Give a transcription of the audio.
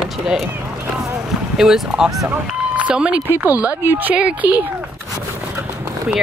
Today. It was awesome. So many people love you, Cherokee. We